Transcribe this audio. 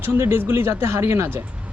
পছন্দের ড্রেসগুলি যাতে হারিয়ে না যায়।